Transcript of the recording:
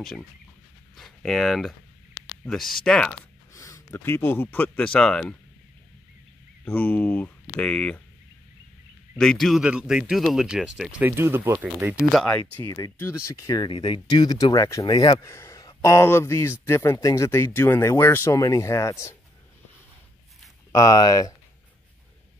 And the staff, the people who put this on, who they do the logistics, they do the booking, they do the IT, they do the security, they do the direction. They have all of these different things that they do, and they wear so many hats.